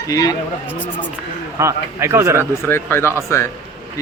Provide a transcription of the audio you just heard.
की हां, ऐका जरा. दुसरा एक फायदा असा आहे.